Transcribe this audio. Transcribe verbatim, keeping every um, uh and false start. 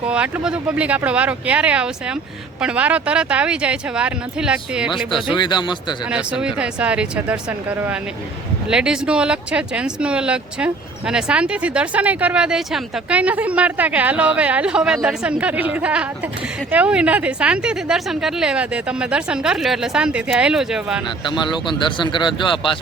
આટલું બધું પબ્લિક, આપણો વારો ક્યારે આવશે એમ, પણ વારો તરત આવી જાય છે, વાર નથી લાગતી એટલી બધી. મસ્ત સુવિધા મસ્ત છે દર્શન અને સુવિધા સારી છે દર્શન કરવાની. લેડીઝનું અલગ છે, જેન્ટ્સનું અલગ છે અને શાંતિથી દર્શન કરવા દે છે. આમ ધક્કાઈ નથી મારતા કે હાલો હવે, હાલો હવે, દર્શન કરી લીધા હાથે, એવું નથી. શાંતિથી દર્શન કરી લેવા દે. તમે દર્શન કરી લો એટલે શાંતિથી હાલું જવાનું. ના, તમારા લોકોને દર્શન કરવા જો આ પાછ.